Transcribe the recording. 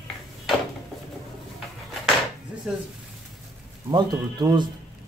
This is multiple tools.